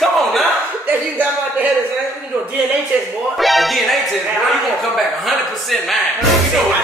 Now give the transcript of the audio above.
Come on now. That you got my daddy, son. We can do a DNA test, boy. A DNA test, boy. You gonna come back 100% mine. You know what?